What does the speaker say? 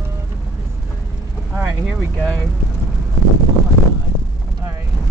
All right, here we go. Oh my God. All right.